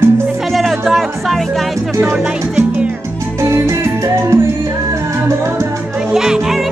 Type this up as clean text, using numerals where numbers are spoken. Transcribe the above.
It's a little dark. Sorry guys, there's no lights in here. But yeah, Eric.